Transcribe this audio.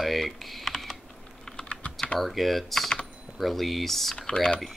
Like target release Krabby.